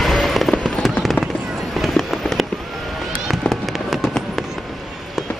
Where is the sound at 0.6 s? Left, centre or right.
Centre.